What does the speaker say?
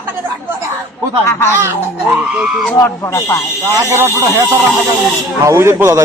কোথায়? রড বড় পায়। আগে রড হ্যাঁ। হ্যাঁ, ওই যে বোঝা যায়।